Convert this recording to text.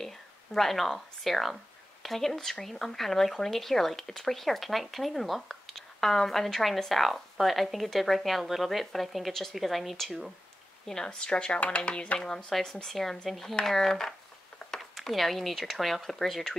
Retinol serum. Can I get in the screen? Oh my god, I'm like holding it here. Like, it's right here. Can I even look? I've been trying this out, but I think it did break me out a little bit, but I think it's just because I need to, you know, stretch out when I'm using them. So I have some serums in here. You know, you need your toenail clippers, your tweezers.